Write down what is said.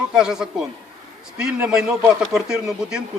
Що каже закон? Спільне майно багатоквартирного будинку.